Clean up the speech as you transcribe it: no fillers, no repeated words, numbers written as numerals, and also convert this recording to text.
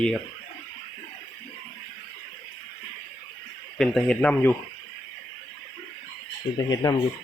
ครับ เป็นตาเฮ็ดนำอยู่ เป็นตาเฮ็ดนำอยู่